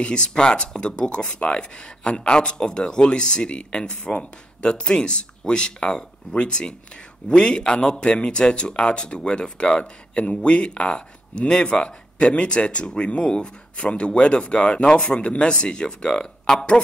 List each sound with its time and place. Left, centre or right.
0.0 s speech: left